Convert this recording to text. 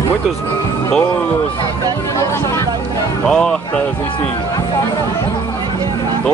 Muitos bolos, tortas, enfim.